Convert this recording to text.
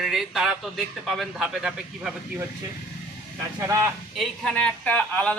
তারা তো দেখতে পাবেন ধাপে ধাপে কিভাবে কি হচ্ছে। তাছাড়া এইখানে একটা আলাদা।